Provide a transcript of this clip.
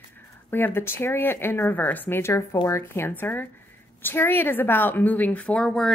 We have the Chariot in reverse, major for Cancer. Chariot is about moving forward.